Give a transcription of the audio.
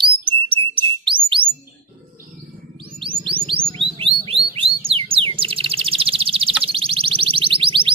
(no speech)